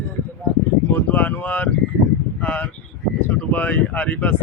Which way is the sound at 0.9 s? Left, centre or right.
Left.